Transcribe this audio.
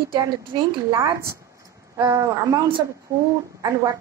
Eat and drink large amounts of food and water.